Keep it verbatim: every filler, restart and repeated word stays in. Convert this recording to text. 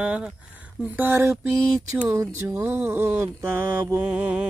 Dar pichu jotabo.